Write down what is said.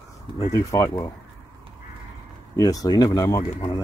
They do fight well. Yeah, so you never know, I might get one of them.